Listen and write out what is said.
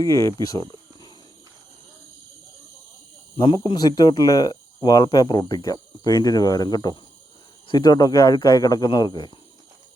Episode. നമുക്കും സിറ്റൗട്ടിൽ wallpaper ഒട്ടിക്കാം പെയിൻറ്റിന് പകരം കേട്ടോ. സിറ്റൗട്ടൊക്കെ അഴുക്കായി കിടക്കുന്നവർക്ക്.